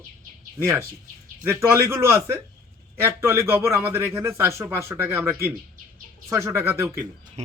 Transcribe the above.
নিয়ে আসি। যে ট্রলিগুলো আছে, এক ট্রলি গোবর আমাদের এখানে 400-500 টাকায় আমরা কিনি, 600 টাকাতেও কিনি।